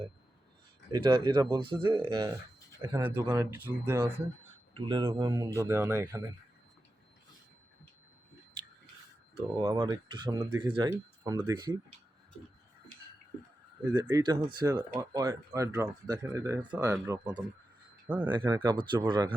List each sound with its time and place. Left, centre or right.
0.9 s speech: centre
9.6 s speech: centre
13.9 s speech: centre
18.4 s speech: centre